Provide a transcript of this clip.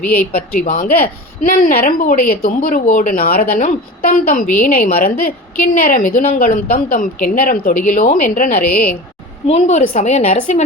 செவியை பற்றி வாங்க நன்னரம்பு உடைய தும்புருவோடு நாரதனும் தம் தம் வீணை மறந்து கிண்ணற மிதுனங்களும் தம் தம் கிண்ணறம் தொடுகிலோம் என்றனரே. முன்பொரு சமயம் நரசிம்ம.